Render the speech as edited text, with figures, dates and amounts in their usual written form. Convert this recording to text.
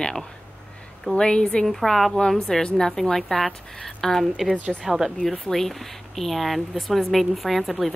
Glazing problems. There's nothing like that. It is just held up beautifully. And this one is made in France. I believe.